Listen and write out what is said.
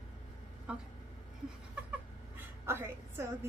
Okay. Alright, so